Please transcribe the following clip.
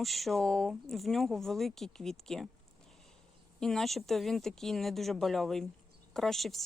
Що в нього великі квітки. І начебто він такий не дуже болявий. Краще всіх.